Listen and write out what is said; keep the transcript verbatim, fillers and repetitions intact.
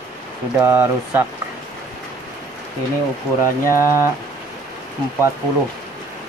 Sudah rusak. Ini ukurannya empat puluh.